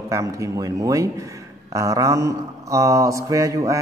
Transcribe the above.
កម្មវិធីមួយមួយ Round Square UI។